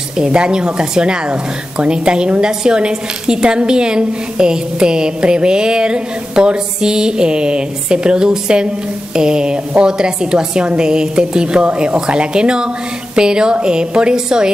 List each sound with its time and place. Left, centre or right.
0.2 s speech: centre